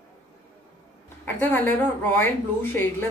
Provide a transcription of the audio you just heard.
അടുത്ത നല്ലൊരു royal blue ഷെയ്ഡിൽ.